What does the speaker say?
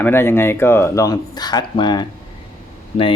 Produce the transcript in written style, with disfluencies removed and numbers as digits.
ไม่ได้ยังไงก็ลองทักมา ใน